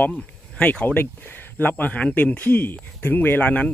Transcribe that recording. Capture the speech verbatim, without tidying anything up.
อมให้เขาได้ รับอาหารเต็มที่ถึงเวลานั้น